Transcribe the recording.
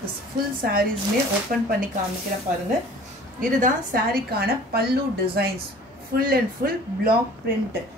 Full சாரீஸுமே open பண்ணி காமிக்கிறேன் பாருங்கள். இதுதான் சாரீக்கான pallu designs, full and full block print.